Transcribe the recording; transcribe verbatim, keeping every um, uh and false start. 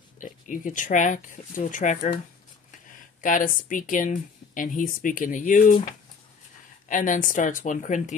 You could track, do a tracker. God is speaking, and he's speaking to you. And then starts First Corinthians.